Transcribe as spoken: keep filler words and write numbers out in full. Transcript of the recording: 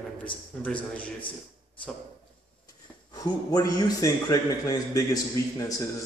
In Brazilian Jiu-Jitsu. So, Who? What do you think Craig McLean's biggest weakness is?